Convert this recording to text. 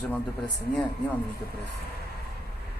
Że mam depresję. Nie, nie mam już depresji.